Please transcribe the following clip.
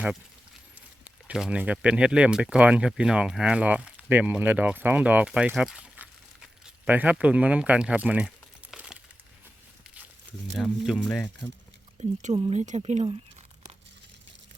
ครับ ช่วงนี้ก็เป็นเฮ็ดเล่มไปก่อนครับพี่น้องหาเลาะเล่มมันละดอกสองดอกไปครับ ไปครับลุ้นมาน้ำกันครับมานี่ ผึ่งดำจุ่มแรกครับ เป็นจุ่มเลยจ้ะพี่น้อง